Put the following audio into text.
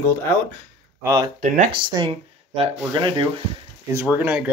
Out. The next thing that we're gonna do is we're gonna